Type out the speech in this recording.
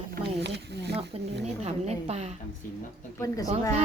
ไม้เด้เนาะ เพิ่นอยู่ในถ้ำในป่า จำศีลเนาะ เพิ่นก็สิว่า